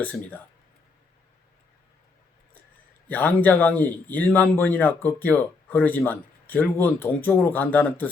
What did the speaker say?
습니다. 양자강이 1만 번이나 꺾여 흐르지만 결국은 동쪽으로 간다는 뜻.